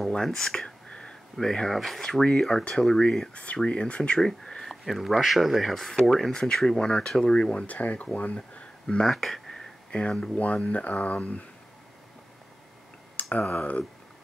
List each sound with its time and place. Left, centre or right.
0.0 s speech: centre
0.8 s a sound: centre
1.3 s speech: centre
3.6 s speech: left
4.2 s speech: centre
6.1 s speech: centre
7.6 s speech: left
8.8 s speech: centre
9.8 s speech: left
13.1 s a sound: left